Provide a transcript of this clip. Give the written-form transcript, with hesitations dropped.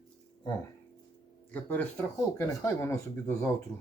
О, для перестраховки нехай воно собі до завтра.